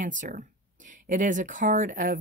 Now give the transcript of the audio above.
Cancer. It is a card of